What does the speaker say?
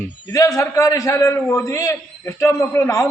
ಇದೇ ಸರ್ಕಾರಿ ಶಾಲೆಯಲ್ಲಿ ಓದಿ ಎಷ್ಟೋ ಮಕ್ಕಳು ನಾವು.